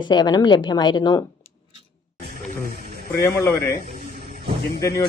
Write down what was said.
സേവനം ലഭ്യമായിരുന്നു. പ്രിയമുള്ളവരെ, ഇന്ത്യൻ.